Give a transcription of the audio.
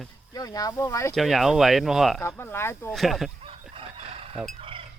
เกี่ยวหญ้าบ่ไหว เกี่ยวหญ้าบ่ไหวเห็นบ่พ่อ ครับมันหลายตัวโพด ครับ